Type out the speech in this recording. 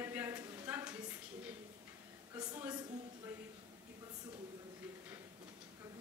Опять вот так близки. Коснулась губ твоих и поцелуй в ответ. Как